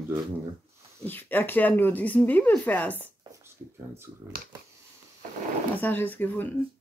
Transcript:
Dürfen, ne? Ich erkläre nur diesen Bibelvers. Es gibt keine Zufälle. Was hast du jetzt gefunden?